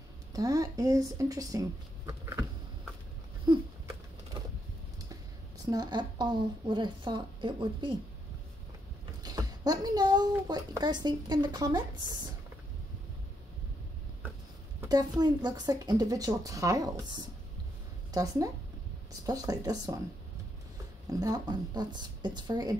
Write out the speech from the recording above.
That is interesting. It's not at all what I thought it would be. Let me know what you guys think in the comments. Definitely looks like individual tiles, doesn't it? Especially this one and that one. It's very interesting.